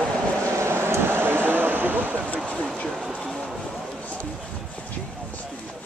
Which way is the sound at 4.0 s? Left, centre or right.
Left.